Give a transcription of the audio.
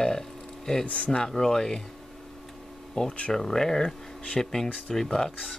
It's not really ultra rare. Shipping's $3.